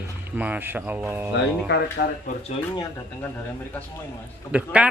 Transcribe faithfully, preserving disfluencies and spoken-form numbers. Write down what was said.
Masya Allah. Nah, ini karet-karet borjoinnya datangkan dari Amerika semua ini, Mas. Duh,